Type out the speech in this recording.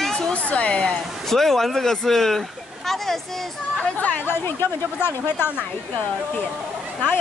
出水哎。所以玩这个是，它这个是会转来转去，你根本就不知道你会到哪一个点，然后。